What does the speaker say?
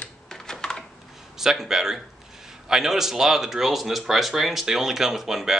Second battery. I noticed a lot of the drills in this price range, they only come with one battery.